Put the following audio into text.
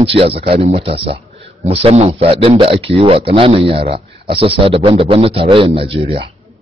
A tsakanin matasa, musamman fyaɗen da ake yi wa ƙananan yara a sassa daban-daban na tarayyar Najeriya.